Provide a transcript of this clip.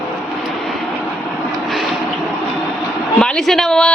বালিশে না বাবা।